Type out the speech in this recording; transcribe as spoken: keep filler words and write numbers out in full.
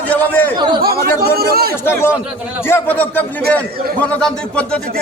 যেভাবে আমাদের ধর্মীয় উপদেষ্টাগণ যে পদক্ষেপ নেবেন গণতান্ত্রিক পদ্ধতিতে।